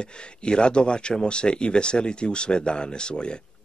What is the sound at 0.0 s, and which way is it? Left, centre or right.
A man's voice, left.